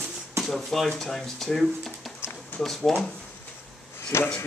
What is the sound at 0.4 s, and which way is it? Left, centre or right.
Speech, centre.